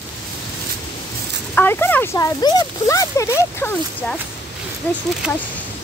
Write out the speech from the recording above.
Arkadaşlar, bugün Planter'ı tanıtacağız. Ve şu taş.